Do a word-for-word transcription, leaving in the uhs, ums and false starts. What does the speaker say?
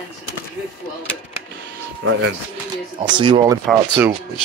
Right then, I'll see you all in part two, which